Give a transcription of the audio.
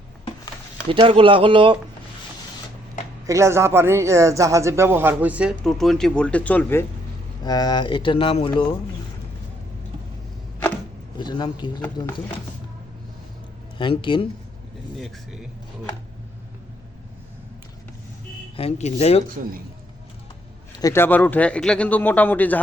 হিটারগুলা হলো এগুলা জাপানি জাহাজে ব্যবহার হয়েছে, 220 ভোল্টে চলবে। এটার নাম হলো, এটার নাম কি হয়েছে তো? হ্যাঙ্কিন, হ্যাঙ্কিন। যাই হোক, এটা আবার উঠে। এগুলা কিন্তু মোটামুটি।